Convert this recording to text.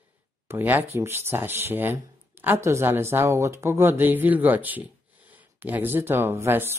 Pò jaczims czasie, a to zależało òd pògòdë i wilgòcë, jak żëto